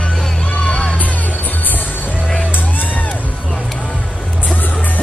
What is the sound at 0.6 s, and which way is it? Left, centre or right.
Music, left.